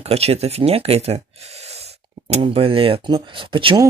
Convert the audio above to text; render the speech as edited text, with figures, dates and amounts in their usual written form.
Короче, это фигня какая-то. Блять, ну почему?